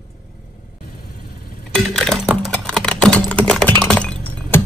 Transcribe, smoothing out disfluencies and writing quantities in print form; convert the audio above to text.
(no speech)